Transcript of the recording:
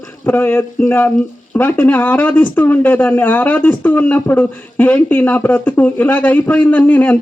వాటిని ఆరాధిస్తూ ఉండేదాన్ని. ఆరాధిస్తూ ఉన్నప్పుడు ఏంటి నా బ్రతుకు ఇలాగ అయిపోయిందని నేను.